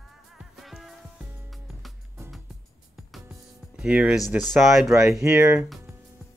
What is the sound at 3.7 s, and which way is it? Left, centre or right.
Speech, centre.